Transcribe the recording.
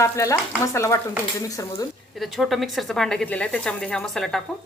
आपल्याला मसाला वाटून घ्यायचा मिक्सरमधून. इथं छोटं मिक्सरचं भांडं घेतलेलं आहे, त्याच्यामध्ये ह्या मसाला टाकून.